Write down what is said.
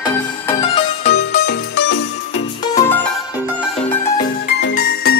(no speech)